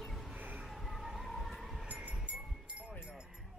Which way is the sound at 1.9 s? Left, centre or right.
Right.